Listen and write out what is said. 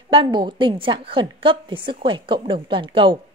ban bố tình trạng khẩn cấp về sức khỏe cộng đồng toàn cầu.